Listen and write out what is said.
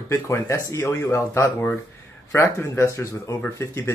BitcoinSeoul.org for active investors with over 50 Bitcoin.